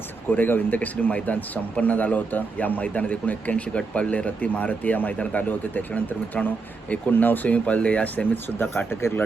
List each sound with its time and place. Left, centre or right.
0.3 s a man's voice: left
8.1 s a man's voice: left
8.9 s speech: left